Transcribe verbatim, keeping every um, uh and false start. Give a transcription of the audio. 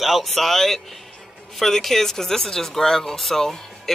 Outside for the kids, because this is just gravel, so it